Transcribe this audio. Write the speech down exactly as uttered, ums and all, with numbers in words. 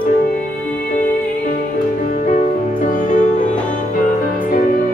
(no speech)